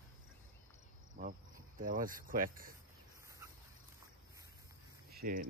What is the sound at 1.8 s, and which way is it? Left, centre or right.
Speech, right.